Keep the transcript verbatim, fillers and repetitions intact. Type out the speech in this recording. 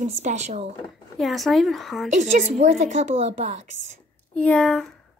Special. Yeah, it's not even haunted. It's just worth a couple of bucks. Yeah.